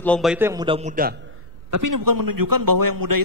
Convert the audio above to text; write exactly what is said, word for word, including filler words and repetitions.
Lomba itu yang muda-muda. Tapi ini bukan menunjukkan bahwa yang muda.